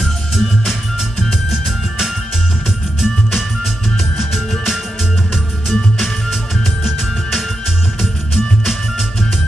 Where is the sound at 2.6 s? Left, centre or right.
Centre.